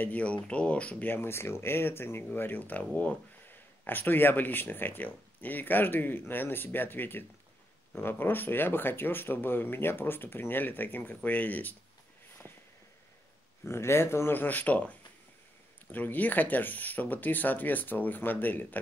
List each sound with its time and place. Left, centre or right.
0.0 s speech: centre
1.1 s speech: left
13.7 s speech: left